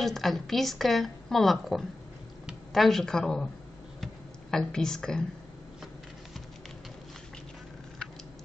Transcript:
Альпийское молоко. Также корова альпийская.